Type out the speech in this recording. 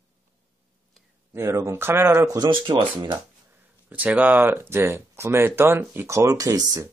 네, 여러분, 카메라를 고정시키고 왔습니다. 제가 이제 구매했던 이 거울 케이스.